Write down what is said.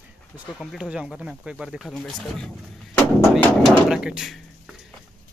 इसको कंप्लीट हो जाऊंगा तो मैं आपको एक बार दिखा दूंगा इसका भी। और ये मेरा ब्रैकेट।